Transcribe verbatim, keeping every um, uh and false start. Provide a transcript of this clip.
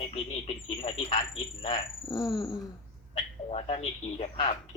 เป็นนี่เป็นศีลอธิษฐานจิตนะ อืมอืม แต่ว่าถ้ามีขี่จะภาพ